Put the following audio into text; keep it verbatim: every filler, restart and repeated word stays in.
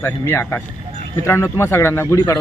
आहे मी आकाश. मित्रांनो, तुम्हा सगळ्यांना गुढीपाडवा.